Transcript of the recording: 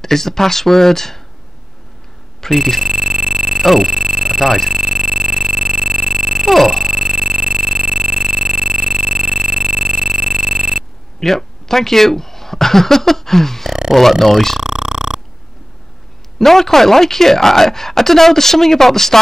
Is the password predef... Oh, I died. Oh. Yep, thank you. All that noise. No, I quite like it. I don't know, there's something about the style.